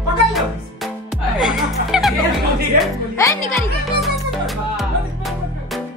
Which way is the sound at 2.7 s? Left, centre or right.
Right.